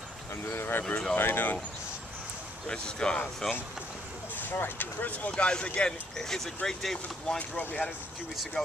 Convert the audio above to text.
I'm doing alright, Bruce. How you doing? Where's this going? Film? All right. First of all, guys, again, it's a great day for the Blind World. We had it a few weeks ago.